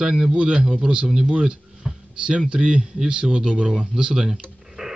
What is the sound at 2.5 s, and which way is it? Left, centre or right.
Speech, right.